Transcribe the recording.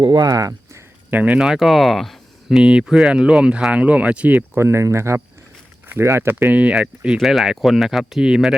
ว่า อย่างน้อยๆก็มีเพื่อนร่วมทางร่วมอาชีพคนหนึ่งนะครับ หรืออาจจะเป็นอีกหลาย ๆ คนนะครับที่ไม่ได้